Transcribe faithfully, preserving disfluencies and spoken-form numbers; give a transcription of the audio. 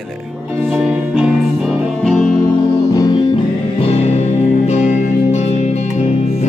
Le.